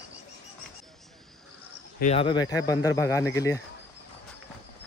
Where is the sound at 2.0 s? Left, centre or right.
Centre.